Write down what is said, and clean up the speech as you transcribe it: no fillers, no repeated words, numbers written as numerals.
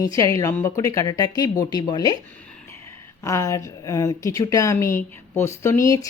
নিয়েছি, আর এই লম্বা করে কাটাটাকেই বটি বলে। আর কিছুটা আমি পোস্ত নিয়েছি।